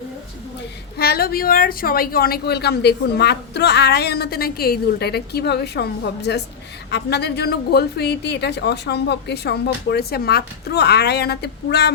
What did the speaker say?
Hello viewer, সবাইকে অনেক welcome. দেখুন মাত্র 2.5 আনাতে নাকি এই দুলটা, এটা কিভাবে সম্ভব? জাস্ট আপনাদের জন্য গোল্ডফিনিটি এটা অসম্ভবকে সম্ভব করেছে। মাত্র 2.5 আনাতে পুরা।